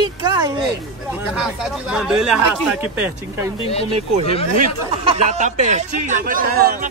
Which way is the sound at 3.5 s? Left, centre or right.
Centre.